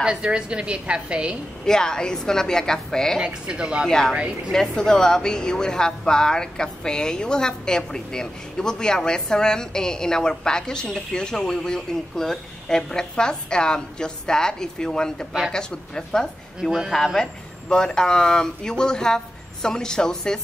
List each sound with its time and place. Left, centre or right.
0.0 s a woman's voice: centre
1.7 s a woman's voice: centre
3.2 s a woman's voice: centre
4.5 s a woman's voice: centre